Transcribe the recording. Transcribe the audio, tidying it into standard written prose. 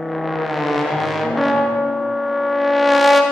(no speech)